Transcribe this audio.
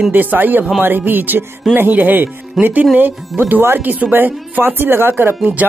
देसाई अब हमारे बीच नहीं रहे। नितिन ने बुधवार की सुबह फांसी लगाकर अपनी जान।